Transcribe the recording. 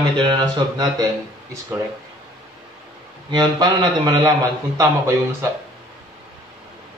Diameter na na-solve natin is correct. Ngayon, paano natin malalaman kung tama ba yung nasa